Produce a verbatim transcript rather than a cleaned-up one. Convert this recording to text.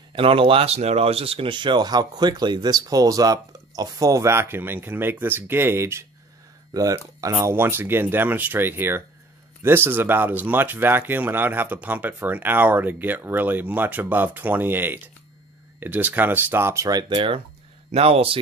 And on the last note, I was just gonna show how quickly this pulls up a full vacuum and can make this gauge that, and I'll once again demonstrate here. This is about as much vacuum, and I would have to pump it for an hour to get really much above twenty-eight. It just kinda stops right there. Now we'll see.